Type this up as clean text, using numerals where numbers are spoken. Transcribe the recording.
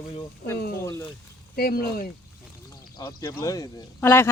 ไม่รู้ เออ เต็มเลย เอาเก็บเลย อะไรคะ